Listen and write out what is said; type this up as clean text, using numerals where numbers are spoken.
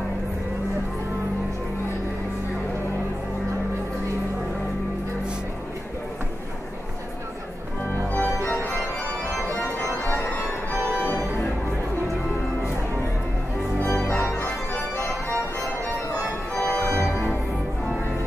(no speech)